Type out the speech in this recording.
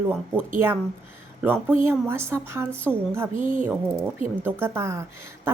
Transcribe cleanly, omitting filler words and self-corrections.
หลวงปู่เอี่ยม หลวงปู่เอี่ยมวัดสะพานสูงค่ะพี่ โอ้โห พิมพ์ตุ๊กตา